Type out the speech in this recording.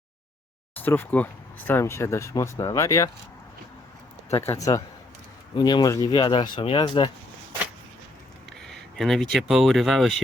Ostrówku stała mi się dość mocna awaria. Taka, co uniemożliwiła dalszą jazdę. Mianowicie pourywały się